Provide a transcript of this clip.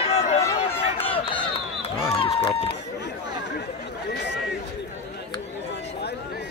Ah, he just dropped the.